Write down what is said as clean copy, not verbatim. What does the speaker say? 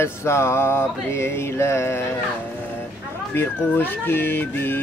Sabreyle bir kuş gibi.